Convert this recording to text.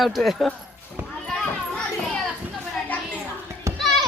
Out.